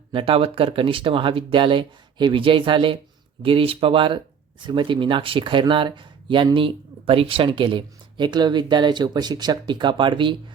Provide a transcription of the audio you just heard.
नटावदकर कनिष्ठ महाविद्यालय हे विजयी झाले. गिरीश पवार, श्रीमती मीनाक्षी खैरनार यांनी परीक्षण केले. एकलव्य विद्यालयाचे उपशिक्षक टीका पाडवी.